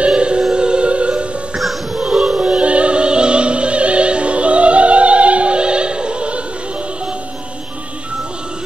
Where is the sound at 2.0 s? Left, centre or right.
Right.